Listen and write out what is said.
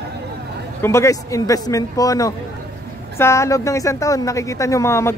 Kumbaga is investment po, ano. Sa loob ng isang taon, nakikita nyo mga